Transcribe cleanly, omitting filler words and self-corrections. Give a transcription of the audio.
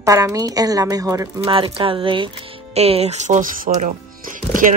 Para mí es la mejor marca de fósforo. Quiero